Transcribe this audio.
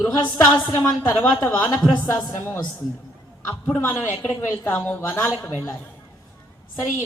గృహస్థాశ్రమం తర్వాత వానప్రస్థాశ్రమం వస్తుంది. అప్పుడు మనం ఎక్కడికి వెళ్తాము? వనాలకు వెళ్ళాలి. సరే, ఈ